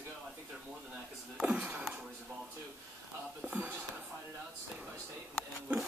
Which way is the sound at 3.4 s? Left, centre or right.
Right.